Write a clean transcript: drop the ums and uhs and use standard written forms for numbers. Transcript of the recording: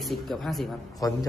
40 เกือบ 50 ครับ คน